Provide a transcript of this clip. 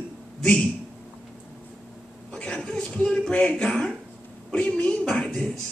thee. What is polluted bread, God? What do you mean by this?